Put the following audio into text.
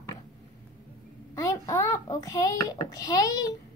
I'm up, okay? Okay?